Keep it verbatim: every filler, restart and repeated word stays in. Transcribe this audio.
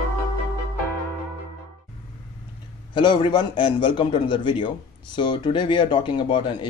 Hello everyone and welcome to another video. So today we are talking about an